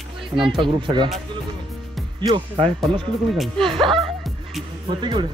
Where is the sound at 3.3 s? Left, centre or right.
Centre.